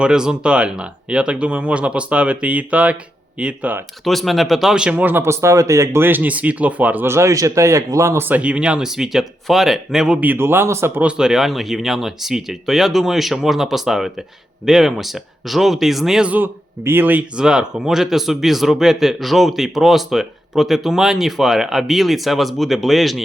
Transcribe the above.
Горизонтальна. Я так думаю, можна поставити і так, і так. Хтось мене питав, чи можна поставити як ближнє світло фар. Зважаючи те, як в Ланоса гівняно світять фари, не в обіду Ланоса, просто реально гівняно світять. То я думаю, що можна поставити. Дивимося. Жовтий знизу, білий зверху. Можете собі зробити жовтий просто протитуманні фари, а білий — це у вас буде ближній.